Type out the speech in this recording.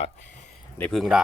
ได้พึ่งราก